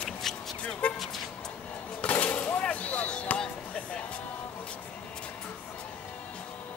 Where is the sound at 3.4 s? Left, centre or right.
Left.